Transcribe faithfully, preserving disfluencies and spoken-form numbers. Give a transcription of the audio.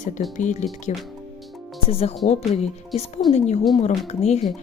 До підлітків. Це захопливі і сповнені гумором книги.